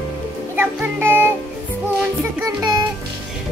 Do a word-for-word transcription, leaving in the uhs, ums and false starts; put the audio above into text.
ഇതൊക്കെ ഉണ്ട്, സ്പൂൺസ് ഒക്കെ ഉണ്ട്.